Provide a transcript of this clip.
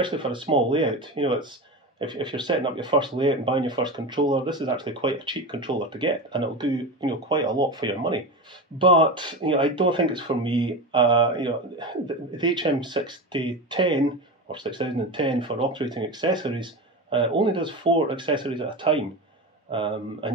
Especially for a small layout. You know, it's if you're setting up your first layout and buying your first controller, this is actually quite a cheap controller to get, and it'll do, you know, quite a lot for your money. But you know, I don't think it's for me. You know, the HM6010 or 6010 for operating accessories only does 4 accessories at a time, and